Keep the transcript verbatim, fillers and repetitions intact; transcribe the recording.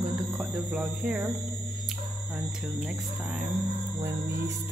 I'm going to cut the vlog here until next time when we.